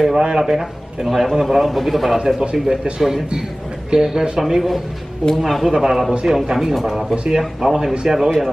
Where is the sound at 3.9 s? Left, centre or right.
Right.